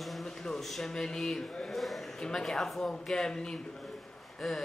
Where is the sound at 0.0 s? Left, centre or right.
Centre.